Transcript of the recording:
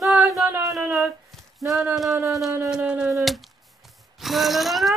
No, no, no, no, no. No, no, no, no, no, no, no, no, no. No, no, no, no.